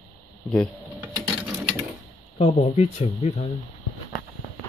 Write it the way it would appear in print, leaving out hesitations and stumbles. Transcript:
OK。靠旁邊牆邊睇。